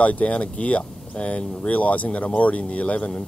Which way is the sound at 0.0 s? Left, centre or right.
Left.